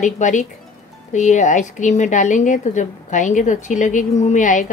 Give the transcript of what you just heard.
बारीक बारीक। तो ये आइसक्रीम में डालेंगे तो जब खाएंगे तो अच्छी लगेगी, मुंह में आएगा।